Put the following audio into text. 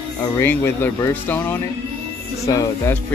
A ring with their birthstone on it. So that's pretty.